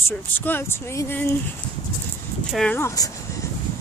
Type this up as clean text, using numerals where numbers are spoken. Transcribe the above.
Subscribe to me, then fair enough.